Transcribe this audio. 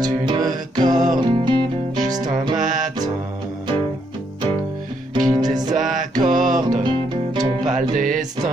Une corde, juste un matin, qui désaccorde ton pâle destin.